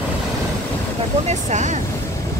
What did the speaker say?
Pra começar,